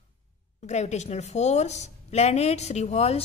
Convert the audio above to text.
Gravitational force, planets revolve.